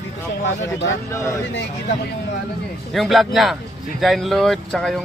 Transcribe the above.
Dito sa ano, di ba? Kasi nakikita ko yung mga ano niya eh. Yung vlog niya, si John Lloyd, tsaka yung